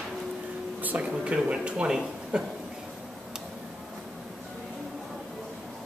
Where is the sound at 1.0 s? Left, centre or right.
Centre.